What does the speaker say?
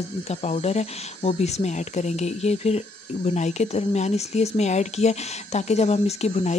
का पाउडर है वो भी इसमें ऐड करेंगे। ये फिर भुनाई के दरमियान इसलिए इसमें ऐड किया है ताकि जब हम इसकी भुनाई।